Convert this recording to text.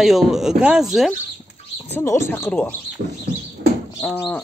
Йола газ, цун урс хьакхар оаха.